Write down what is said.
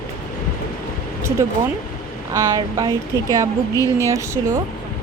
ছোটো বোন। আর বাইরে থেকে আব্বু গ্রিল নিয়ে আসছিল।